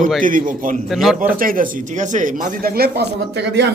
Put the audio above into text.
দিব কোন এরপরে চাইতাছি, ঠিক আছে? মাদি থাকলে 5000 টাকা দিয়ে।